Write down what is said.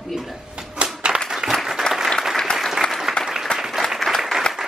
Coimbra.